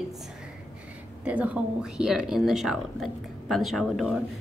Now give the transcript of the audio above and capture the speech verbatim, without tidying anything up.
There's a hole here in the shower, like by the shower door.